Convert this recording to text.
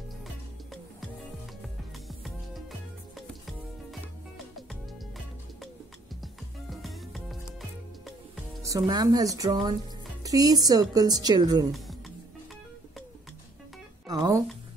So ma'am has drawn three circles, children. Now